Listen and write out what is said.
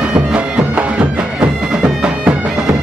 (no speech)